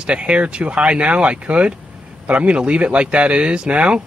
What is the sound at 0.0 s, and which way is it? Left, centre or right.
Speech, right.